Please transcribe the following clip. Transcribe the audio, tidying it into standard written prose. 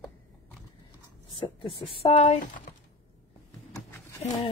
Set this aside. And